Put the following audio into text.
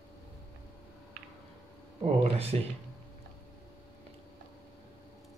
Ahora sí.